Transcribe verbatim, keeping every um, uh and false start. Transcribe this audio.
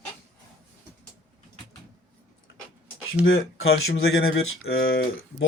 Şimdi karşımıza gene bir e,